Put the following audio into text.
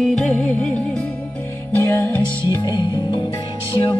也是会。